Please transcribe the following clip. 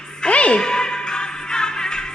เฮ้ย